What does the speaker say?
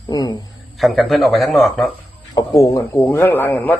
คันเพิ่นออกไปทางนอกเนาะ เอาโกงกันโกงข้างหลังกันมา